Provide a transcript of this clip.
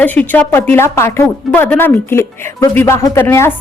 हिच्या पतीला पाठवून बदनामी केली व विवाह करण्यास.